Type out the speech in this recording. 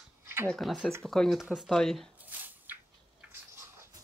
Jak ona sobie spokojniutko stoi.